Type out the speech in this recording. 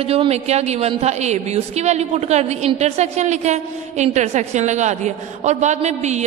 जो हमें क्या गिवन था ए बी, उसकी वैल्यू पुट कर दी, इंटरसेक्शन लिखा है इंटरसेक्शन लगा दिया, और बाद में बी।